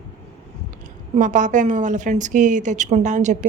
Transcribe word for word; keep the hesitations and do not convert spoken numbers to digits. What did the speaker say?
మా పాప ఏమో వాళ్ళ ఫ్రెండ్స్కి తెచ్చుకుంటా అని చెప్పి.